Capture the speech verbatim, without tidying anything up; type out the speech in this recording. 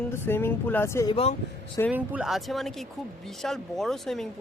কিন্তু swimming pool আছে এবং সুইমিং পুল আছে মানে কি খুব বিশাল বড় সুইমিং পুল।